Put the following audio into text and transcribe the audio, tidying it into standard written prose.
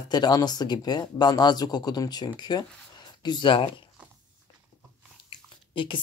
Defteri anası gibi. Ben azıcık okudum çünkü. Güzel. İki.